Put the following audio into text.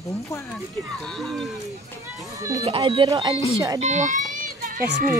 Perempuan. Dekat Azra, Alisha, Adwa. Yasmin.